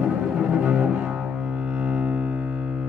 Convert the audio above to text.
(no speech)